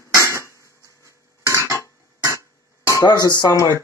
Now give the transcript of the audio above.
Та же самая